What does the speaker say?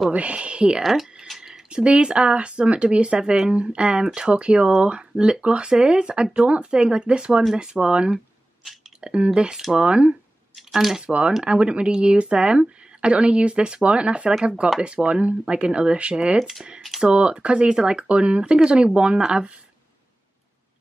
Over here. So these are some W7 Tokyo lip glosses. I don't think, like this one, this one, and this one, and this one, I wouldn't really use them. I don't want to use this one, and I feel like I've got this one like in other shades. So because these are like I think there's only one that I've